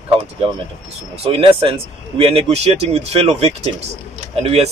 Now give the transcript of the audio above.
County Government of Kisumu. So in essence, we are negotiating with fellow victims, and we are